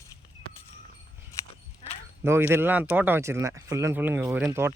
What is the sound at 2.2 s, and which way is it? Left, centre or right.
Speech, centre.